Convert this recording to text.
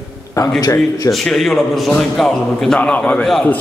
Anche qui sia io la persona in causa, perché no, vabbè, tu.